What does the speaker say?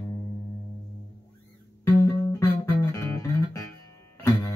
(no speech)